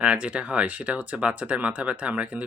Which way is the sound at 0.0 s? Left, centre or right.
Right.